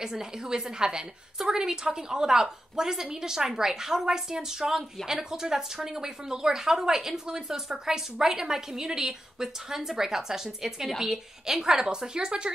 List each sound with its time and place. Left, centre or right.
0.0 s a woman's voice: centre